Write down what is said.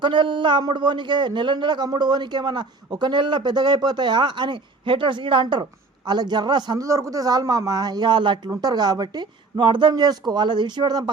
ఒక నెల అమ్ముడు పోనికే, నెల నెలకు అమ్ముడు పోనికే ఏమన్నా ఒక నెలలో పెద్దగా అయిపోతాయా అని హేటర్స్ ఈడ అంటారు. వాళ్ళకి జర్రా సందు దొరికితే చాలు మామ, ఇక వాళ్ళు అట్లుంటారు. కాబట్టి నువ్వు అర్థం చేసుకో, వాళ్ళది ఇడిచి పెడదాం.